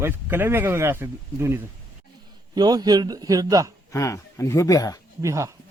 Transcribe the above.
Colour वेगळा वेगळा असतात दोन्हीचं. यो हिरडा. हा, आणि ह्यो बिहा. बिहा.